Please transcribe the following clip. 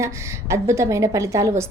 అద్భుతమైన ఫలితాలు వస్తాయి.